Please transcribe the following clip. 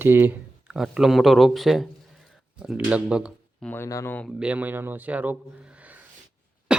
આટલો મોટો રોપ છે, લગભગ મહિનાનો 2 મહિનાનો હશે આ રોપ.